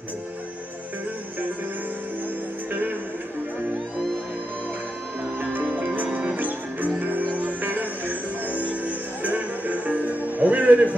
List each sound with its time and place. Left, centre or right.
5.4 s music: right